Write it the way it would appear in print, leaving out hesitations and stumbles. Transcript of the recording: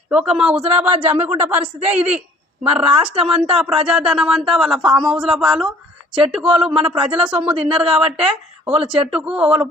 ఒక మా హుజురాబాద్ జమ్మికుంట పరిస్థితే ఇది. మరి రాష్ట్రం అంతా ప్రజాధనం అంతా వాళ్ళ ఫామ్ హౌస్ల పాలు, చెట్టుకోలు మన ప్రజల సొమ్ము తిన్నారు కాబట్టే ఒకళ్ళు చెట్టుకు ఒకళ్ళు.